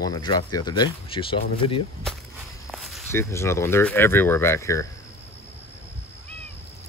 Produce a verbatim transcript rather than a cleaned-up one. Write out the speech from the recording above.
One I dropped the other day, which you saw in the video. See, there's another one. They're everywhere back here.